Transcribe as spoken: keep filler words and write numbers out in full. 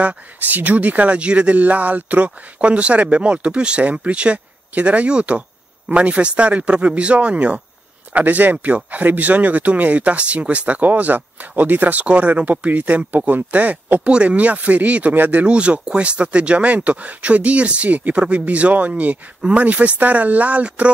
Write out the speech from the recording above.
Si giudica l'agire dell'altro, quando sarebbe molto più semplice chiedere aiuto, manifestare il proprio bisogno. Ad esempio, avrei bisogno che tu mi aiutassi in questa cosa, o di trascorrere un po' più di tempo con te, oppure mi ha ferito, mi ha deluso questo atteggiamento, cioè dirsi i propri bisogni, manifestare all'altro.